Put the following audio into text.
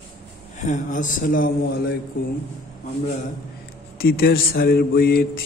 হ্যাঁ, আসসালামু আলাইকুম। আমরা তিতাস স্যারের বইয়ের।